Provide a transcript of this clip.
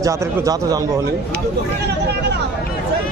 জাতের একটু জাতও জানবো হনি।